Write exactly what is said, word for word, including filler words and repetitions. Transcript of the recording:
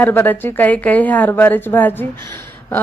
हरभऱ्याची, काही काही हरभऱ्याची भाजी.